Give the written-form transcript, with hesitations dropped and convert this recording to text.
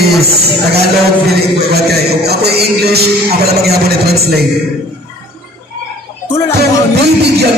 Is Tagalog, dili kay. Kung ako English, ako lang maghihapon i-translate. Tulo lang. Kung bibigyan